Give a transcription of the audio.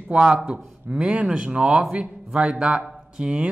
4 menos 9 vai dar 15.